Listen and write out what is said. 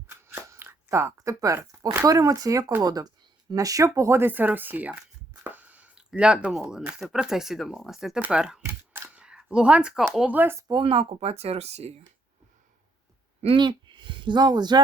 Так, тепер повторюємо цією колоду. На що погодиться Росія для домовленості, в процесі домовленості. Тепер Луганська область, повна окупація Росії. Ні. Знову.